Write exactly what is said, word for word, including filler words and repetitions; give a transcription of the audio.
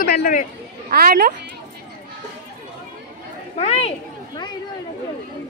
బెల్లమే. ఆను.